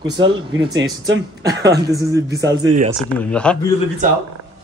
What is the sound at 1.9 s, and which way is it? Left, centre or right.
Speech, centre.